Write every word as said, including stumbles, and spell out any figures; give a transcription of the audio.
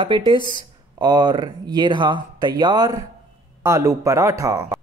Patties और ये रहा तैयार आलू पराठा।